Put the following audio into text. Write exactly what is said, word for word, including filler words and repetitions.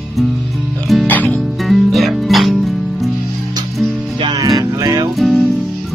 Chà leo.